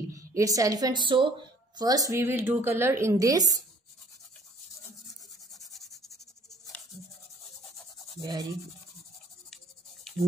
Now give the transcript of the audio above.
It's elephant. So first we will do color in this. Very good.